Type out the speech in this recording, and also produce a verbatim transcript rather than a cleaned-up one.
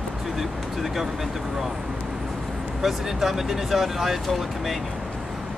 To the, to the government of Iran. President Ahmadinejad and Ayatollah Khomeini.